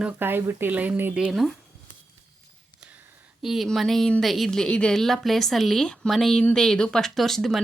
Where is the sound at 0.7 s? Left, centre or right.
Right.